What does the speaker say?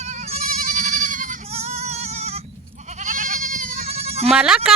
मला का?